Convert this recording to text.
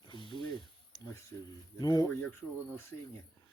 Щоб були мастьові. Ну, Якщо воно синє,